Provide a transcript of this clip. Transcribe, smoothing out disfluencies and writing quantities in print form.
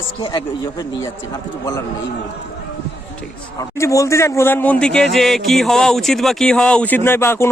এক ইয়েতে নিয়ে যাচ্ছে, আর কিছু বলার নেই এই মুহূর্তে। ঠিক আছে। কিছু বলতে চান প্রধানমন্ত্রীকে যে কি হওয়া উচিত বা কি হওয়া উচিত নয়, বা কোনো?